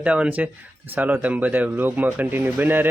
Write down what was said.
બતાવવાનું છે. તો ચાલો, તમે બધા વ્લોગમાં કન્ટિન્યુ બન્યા રહે.